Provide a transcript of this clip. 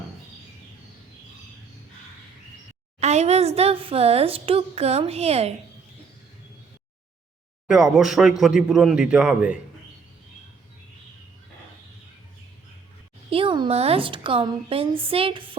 I was the first to come here. অবশ্যই ক্ষতিপূরণ দিতে হবে। You must compensate.